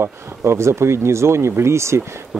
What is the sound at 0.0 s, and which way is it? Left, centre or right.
Speech, right.